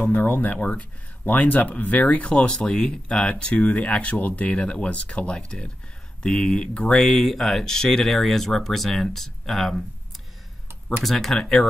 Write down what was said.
Neural network lines up very closely to the actual data that was collected. The gray shaded areas represent kind of error.